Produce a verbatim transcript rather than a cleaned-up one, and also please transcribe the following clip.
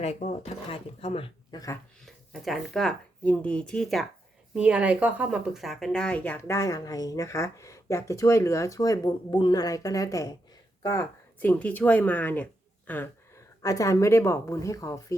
อะไรก็ทักทายกันเข้ามานะคะ อาจารย์ก็ยินดีที่จะมีอะไรก็เข้ามาปรึกษากันได้ อยากได้อะไรนะคะ อยากจะช่วยเหลือช่วยบุญบุญอะไรก็แล้วแต่ ก็สิ่งที่ช่วยมาเนี่ยอ่า อาจารย์ไม่ได้บอกบุญให้ขอฟรี